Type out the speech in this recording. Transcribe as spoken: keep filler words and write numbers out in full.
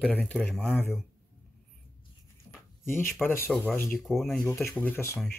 Aventuras Marvel e em Espada Selvagem de Conan e outras publicações.